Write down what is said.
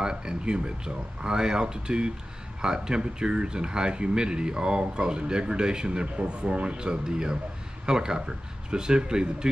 Hot and humid. So high altitude, hot temperatures, and high humidity all cause a degradation in the performance of the helicopter. Specifically, the